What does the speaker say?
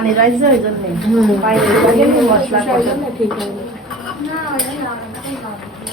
পানি রয়েছে ওই জন্যে বাইরে মশলা ঠিক আছে।